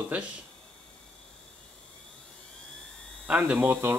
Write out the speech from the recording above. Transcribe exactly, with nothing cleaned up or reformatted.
Voltage, and the motor.